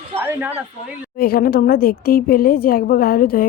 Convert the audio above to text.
এখানে তোমরা দেখতেই পেলে যে একবার গায়ে হলুদ হয়ে।